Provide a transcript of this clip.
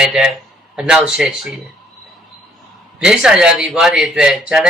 တိုင်းအနှောက်အယှက်ရှိတယ်။ပြိဿရာသီဖွားတွေအတွက်ကျန်